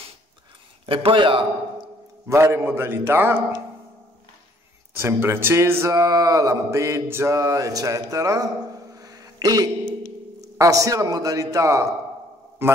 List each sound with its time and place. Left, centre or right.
1.0 s a man's voice: right
2.2 s mantra: right
4.9 s mantra: right
5.9 s mantra: right
7.3 s a man's voice: right
8.9 s a sound: right
10.4 s a man's voice: right
12.6 s mantra: right